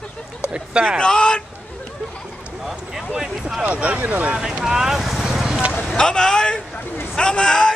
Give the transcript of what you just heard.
Like that. ร้อน เอาไหมเอาไหม